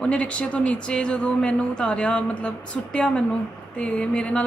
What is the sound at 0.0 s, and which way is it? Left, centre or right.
Speech, centre.